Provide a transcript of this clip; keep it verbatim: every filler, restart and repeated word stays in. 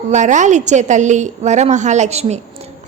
వరాలిచ్చే తల్లి వరమహాలక్ష్మి.